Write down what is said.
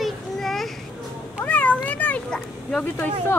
있네. 엄마 여기도 있어. 여기도 있어.